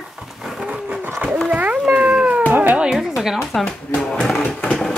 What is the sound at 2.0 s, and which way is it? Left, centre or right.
Cat, centre.